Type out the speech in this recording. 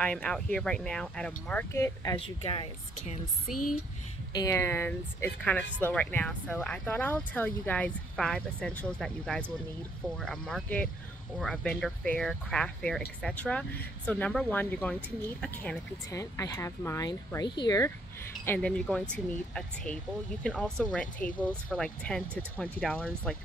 I am out here right now at a market, as you guys can see, and it's kind of slow right now. So I thought I'll tell you guys 5 essentials that you guys will need for a market or a vendor fair, craft fair, etc. So number one, you're going to need a canopy tent. I have mine right here. And then you're going to need a table. You can also rent tables for like $10 to $20, like